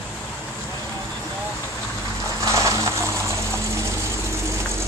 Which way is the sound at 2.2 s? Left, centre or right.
Right.